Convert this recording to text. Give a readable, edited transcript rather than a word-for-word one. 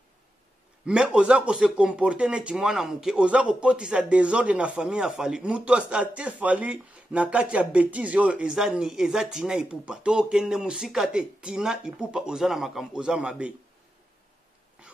Mais oza kose comporter neti mwana moke, oza kokotisa désordre na famille ya Fally. Moto atie Fally na kati ya bêtise oyo eza Tina Ipupa. Tokende mosika te, Tina Ipupa, oza na makambo, oza mabe.